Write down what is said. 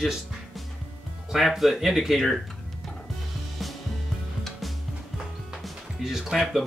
Just clamp the indicator. You just clamp the